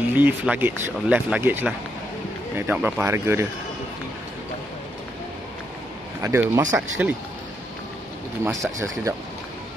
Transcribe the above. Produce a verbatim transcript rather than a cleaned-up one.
Leave luggage or left luggage lah. Kita tengok berapa harga dia. Ada massage sekali. Pergi massage saya sekejap.